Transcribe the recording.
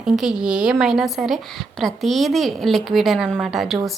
ఇంకా ఏమైనా సరే ప్రతీది లిక్విడ్ అనమాట. జ్యూస్.